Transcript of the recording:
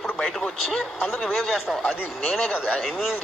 బయటకు వచ్చి అందరికి వేవ్ చేస్తాం. అది నేనే కాదు, ఎనీ.